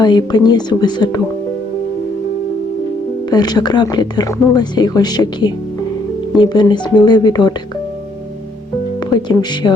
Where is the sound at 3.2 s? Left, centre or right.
Centre.